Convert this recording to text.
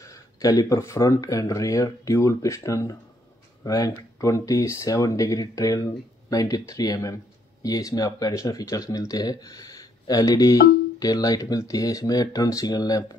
Caliper front and rear, dual piston, rank 27 degree, trail 93 mm, ये इसमें आपको additional features मिलते हैं। LED tail light मिलती है इसमें, turn signal lamp.